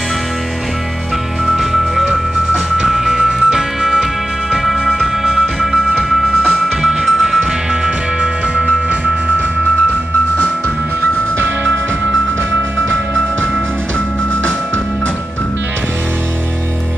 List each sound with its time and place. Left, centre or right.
1.5 s music: centre
7.8 s music: right